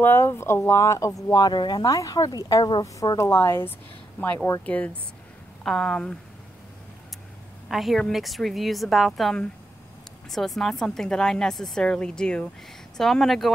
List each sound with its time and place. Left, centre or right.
0.0 s speech: left
1.4 s speech: left
2.0 s speech: left
3.2 s speech: left
4.6 s speech: left
5.6 s a woman's voice: centre
7.6 s a woman's voice: centre